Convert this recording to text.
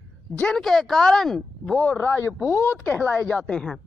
जिनके कारण वो राजपूत कहलाए जाते हैं।